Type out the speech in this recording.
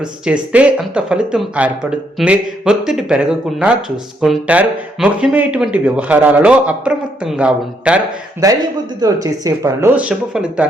కృషి చేస్తే అంత ఫలితం ఏర్పడుతుంది. ఒత్తిడి పెరగకుండా చూసుకుంటారు. ముఖ్యమైనటువంటి వ్యవహారాలలో అప్రమత్తంగా ఉంటారు. ధైర్యబుద్ధితో చేసే పనులు శుభ ఫలితాన్ని.